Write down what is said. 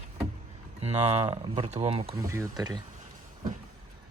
На бортовому комп'ютері.